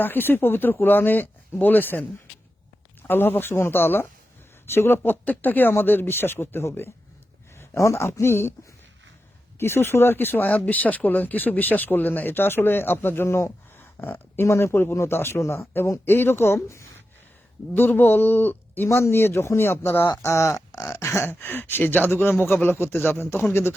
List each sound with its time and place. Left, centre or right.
0.0 s speech: left
9.6 s speech: left
17.7 s speech: left
18.9 s speech: left
20.3 s speech: left
20.7 s a sound: left
21.2 s speech: left